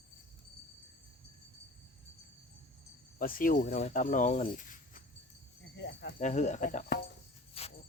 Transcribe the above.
ปลาซิวพี่น้อง ตามหนองกัน นะเหือเขาเจ้า